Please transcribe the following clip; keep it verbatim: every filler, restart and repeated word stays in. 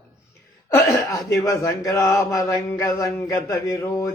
అతివ సంగ్రామ రంగ సంగత విరోధ.